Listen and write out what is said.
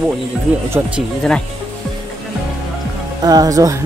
Bộ những thương hiệu chuẩn chỉ như thế này. Rồi.